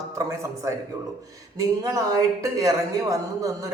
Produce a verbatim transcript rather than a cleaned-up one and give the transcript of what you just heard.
മാത്രമേ സംസാരിക്കുകയുള്ളൂ. നിങ്ങളായിട്ട് ഇറങ്ങി വന്ന് നിന്നൊരു.